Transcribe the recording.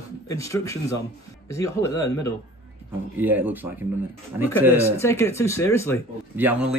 Instructions on. Has he got Gullit there in the middle? Oh, yeah, it looks like him, doesn't it? Look at this. You're taking it too seriously. Yeah, I'm gonna